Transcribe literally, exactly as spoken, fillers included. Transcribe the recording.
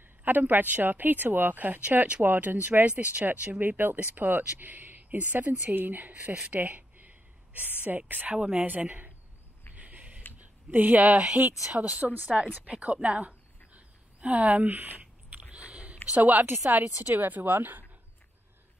Adam Bradshaw, Peter Walker, church wardens, raised this church and rebuilt this porch in seventeen fifty-six. How amazing. The uh, heat or the sun's starting to pick up now. Um, so what I've decided to do, everyone,